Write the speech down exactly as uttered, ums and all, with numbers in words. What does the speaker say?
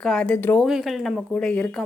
துரோகிகள் நம்ம கூட இருக்க.